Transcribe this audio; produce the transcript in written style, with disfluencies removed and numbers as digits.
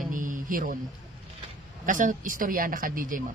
Ni Hiron. Kasano istoryana ka DJ, ma'am?